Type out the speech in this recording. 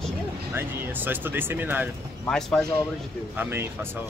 Nadinha, só estudei seminário. Mas faz a obra de Deus. Amém, faça a obra.